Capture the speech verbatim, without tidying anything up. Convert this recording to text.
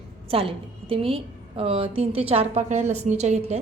चालेल. इथे मी तीन ते चार पाकळ्या लसणीच्या घेतल्या.